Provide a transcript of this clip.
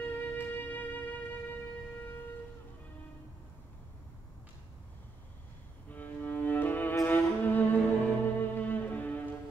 (no speech)